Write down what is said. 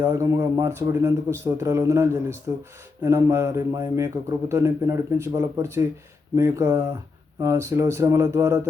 యాగముగా మార్చబడినందుకు స్తోత్రాలు వందనాలు చెల్లిస్తూ నేను మరి మీ యొక్క కృపతో నింపి నడిపించి బలపరిచి మీ యొక్క శిలువ శ్రమల ద్వారా.